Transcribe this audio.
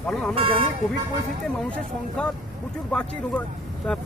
কারণ আমরা জানি কোভিড পরিস্থিতিতে মানুষের সংখ্যা প্রচুর বাড়ছে,।